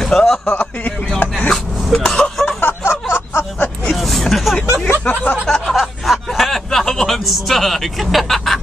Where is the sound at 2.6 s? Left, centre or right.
Left.